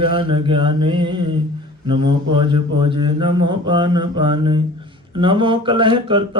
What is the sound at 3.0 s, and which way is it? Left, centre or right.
Mantra, centre.